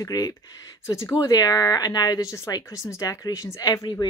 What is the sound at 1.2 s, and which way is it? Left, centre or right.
Speech, left.